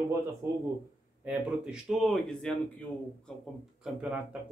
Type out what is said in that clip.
O Botafogo protestou, dizendo que o campeonato está